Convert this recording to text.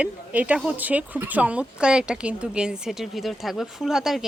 এটা হচ্ছে খুব চমৎকার একটা কিন্তু গেঞ্জি সেটের ভিতর থাকবে, ফুল হাতার।